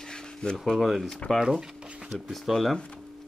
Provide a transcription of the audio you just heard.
del juego de disparo de pistola.